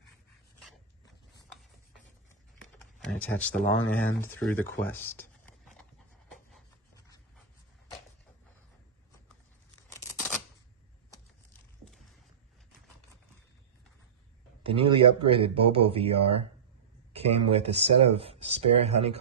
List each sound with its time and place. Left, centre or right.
2.6 s a sound: centre
3.9 s speech: centre
14.6 s speech: centre